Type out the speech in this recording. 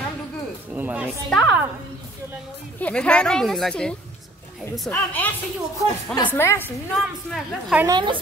I'm do good. Stop. Her name is T. Hey, what's up? I'm asking you a question. I'm a smash you. You know I'm a smash. Her name is.